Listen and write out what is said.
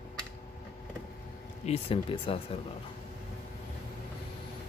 Y se empieza a cerrar.